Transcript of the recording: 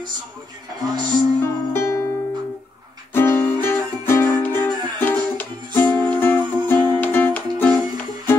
Zor gün başlıyor. Neden, neden, neden üzülüyorum?